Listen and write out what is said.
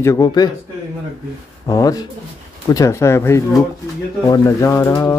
जगहों पे। और कुछ ऐसा है भाई लुक और नज़ारा।